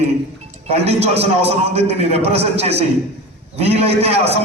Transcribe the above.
ఖండించాల్సిన అవసరం ఉంది. దీన్ని రిప్రజెంట్ చేసి వీలైతే.